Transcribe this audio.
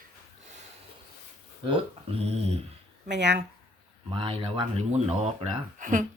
เออ แม่นยัง ไม่ระวังริมุนออกแล้ว